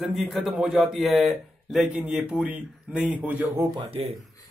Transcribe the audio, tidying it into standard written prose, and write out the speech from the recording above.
जिंदगी खत्म हो जाती है, लेकिन ये पूरी नहीं हो पाते।